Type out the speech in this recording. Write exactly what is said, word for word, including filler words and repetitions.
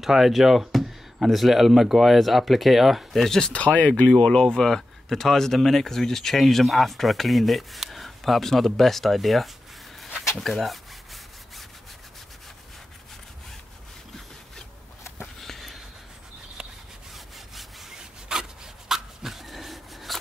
Tire gel and this little Meguiar's applicator. There's just tire glue all over the tires at the minute because we just changed them after I cleaned it. Perhaps not the best idea. Look at that.